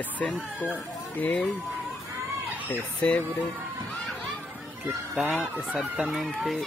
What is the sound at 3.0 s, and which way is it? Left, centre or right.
Speech, centre.